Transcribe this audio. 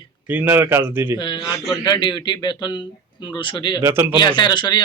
ক্লিনারের কাজ দিবে। 8 ঘন্টা ডিউটি, বেতন 1500 রিয়াল। বেতন 1500। 1300 রিয়াল।